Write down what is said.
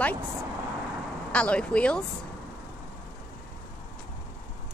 Lights, alloy wheels.